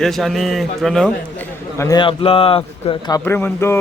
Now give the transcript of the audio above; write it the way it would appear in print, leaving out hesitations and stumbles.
यश आणि प्रणव आणि आपला खापरे म्हणतो.